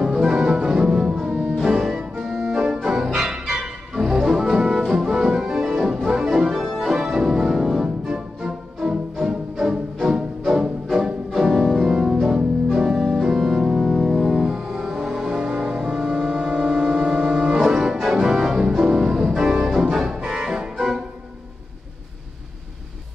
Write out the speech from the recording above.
(no speech)